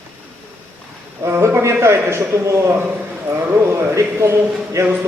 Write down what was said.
Ви пам'ятаєте, що рік тому я виступав.